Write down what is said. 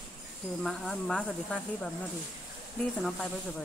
ဒီမာကဒီဖာခလီပါမနော်ဒီလီစနော်ပိုင်ပဲစ။